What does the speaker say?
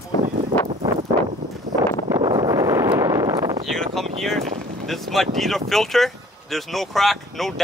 You're gonna come here. This is my diesel filter. There's no crack, no